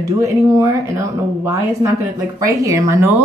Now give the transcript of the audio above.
Do it anymore, and I don't know why it's not gonna, like right here in my nose.